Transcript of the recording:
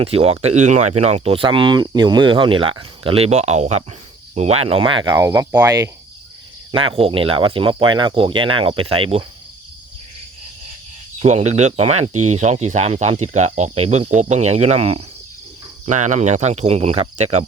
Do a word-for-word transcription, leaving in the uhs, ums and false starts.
สิออกแต่อึ้งหน่อยพี่น้องตัวซ้ำนิ้วมือเฮานี่ล่ะก็เลยบ่เอาครับมื้อวานเอามาก็เอามาปล่อย หน้าโคกนี่แหละว่าสิมาปล่อยหน้าโคกยายนางเอาไปใส่บุ ช่วงดึกๆประมาณตีสองตีสามสามสิบก็ออกไปเบื้องกบเบื้องหยังอยู่น้ำ หน้าน้ำหยังทั้งทงพุ่นครับแต่ก็